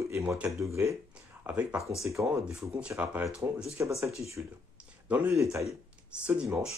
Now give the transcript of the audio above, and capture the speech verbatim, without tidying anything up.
Et moins quatre degrés, avec par conséquent des flocons qui réapparaîtront jusqu'à basse altitude. Dans le détail, ce dimanche,